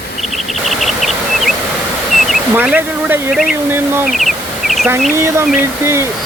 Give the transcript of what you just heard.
മലകളുടെ ഇടയിൽ നിന്നും സംഗീതം വീഴ്ത്തി.